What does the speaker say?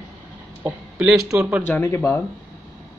और play store पर जाने के बाद।